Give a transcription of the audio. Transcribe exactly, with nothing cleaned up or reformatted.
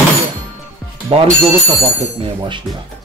Bariz olursa fark etmeye başlıyor.